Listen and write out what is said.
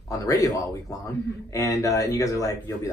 On the radio all week long. And you guys are like, you'll be